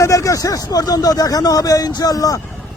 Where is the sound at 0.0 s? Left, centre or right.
Left.